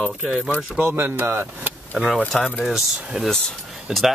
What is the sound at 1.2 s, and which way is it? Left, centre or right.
Speech, right.